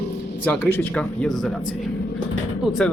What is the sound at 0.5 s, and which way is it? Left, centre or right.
A man's voice, centre.